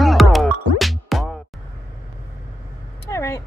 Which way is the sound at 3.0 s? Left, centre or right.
Centre.